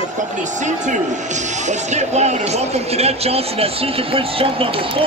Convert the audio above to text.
Company C2. Let's get loud and welcome Cadet Johnson as he completes jump number 4.